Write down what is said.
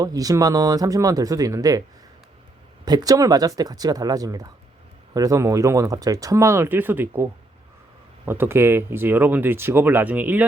20만원, 30만원 될 수도 있는데 100점을 맞았을 때 가치가 달라집니다. 그래서 뭐 이런 거는 갑자기 1,000만 원을 뛸 수도 있고, 어떻게 이제 여러분들이 직업을 나중에 1년